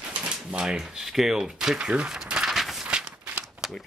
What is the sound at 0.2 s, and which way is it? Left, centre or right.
Speech, right.